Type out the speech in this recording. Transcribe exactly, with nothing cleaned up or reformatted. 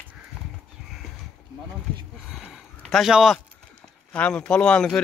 Tashlab. Ha, bir polvonni ko'r.